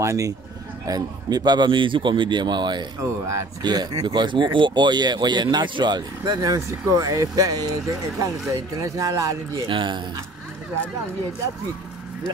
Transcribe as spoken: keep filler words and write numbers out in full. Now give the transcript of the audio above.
Money and me papa me use comedian ma wayɛ. Oh, art. Yeah, because wo wo ɔyɛ ɔyɛ naturally. Sɛ na si kɔ ɛyɛ sɛ ɛyɛ ɛka no sɛ international law no deɛ. Ah. So I don't deɛ that week.